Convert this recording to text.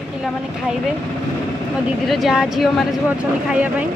ପିଲାମାନେ ଖାଇବେ। ମୋ ଦିଦିର ଯାହା ଝିଅମାନେ ସବୁ ଅଛନ୍ତି ଖାଇବା ପାଇଁ।